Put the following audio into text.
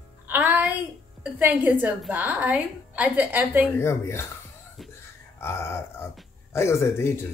I think it's a vibe. I think. Yeah. I ain't gonna say to each his